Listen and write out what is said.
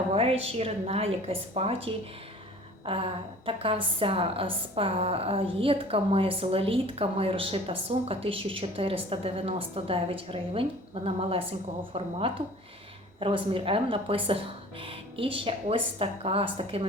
Вечір, на якесь паті. Така вся з паєтками, з лолітками, розшита сумка 1499 гривень. Вона малесенького формату, розмір М написано. І ще ось така з такими.